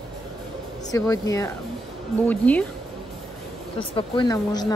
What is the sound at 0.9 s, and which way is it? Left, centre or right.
Speech, centre.